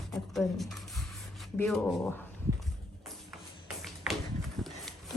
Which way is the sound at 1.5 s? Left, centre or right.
Centre.